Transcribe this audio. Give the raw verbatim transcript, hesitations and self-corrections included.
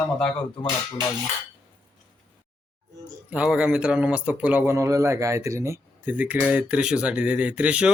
मग दाखवतो तुम्हाला पुलाव मी. हा बघा मित्रांनो, मस्त पुलाव बनवलेला आहे गायत्रीने. ते तिकडे त्रिशूसाठी देते. त्रिशू.